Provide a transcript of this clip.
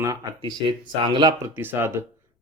अतिशय चांगला प्रतिसाद.